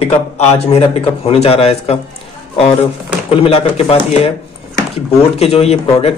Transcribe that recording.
Pickup आज मेरा pickup होने जा रहा है इसका। और कुल मिलाकर के बात यह है कि बोट के जो ये प्रोडक्ट।